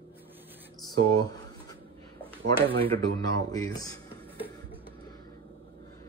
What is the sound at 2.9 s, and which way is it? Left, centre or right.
Speech, centre.